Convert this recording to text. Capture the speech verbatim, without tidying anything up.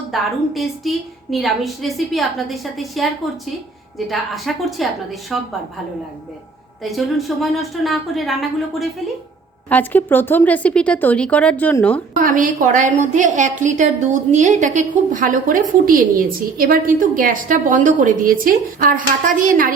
দারুণ টেস্টি নিরামিষ রেসিপি আপনাদের সাথে শেয়ার করছি, যেটা আশা করছি আপনাদের সববার ভালো লাগবে। তাই চলুন সময় নষ্ট না করে রান্নাগুলো করে ফেলি। আজকে প্রথম রেসিপিটা তৈরি করার জন্য আমি এই কড়াইয়ের মধ্যে এক লিটার দুধ নিয়ে এটাকে খুব ভালো করে ফুটিয়ে নিয়েছি। এবার কিন্তু গ্যাসটা বন্ধ করে দিয়েছি আর হাতা দিয়ে নাড়িয়ে।